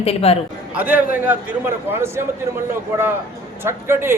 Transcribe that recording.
తెలిపారు. అదేవిధంగా తిరుమల కోనసీమ తిరుమలలో కూడా చక్కటి